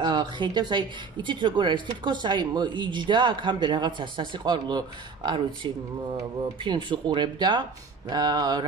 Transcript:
ხედავს, აი, იცით როგორ არის, თითქოს აი იჯდა აქამდე რაღაცა სასიყვარულო, არ ვიცი, ფილმს უყურებდა.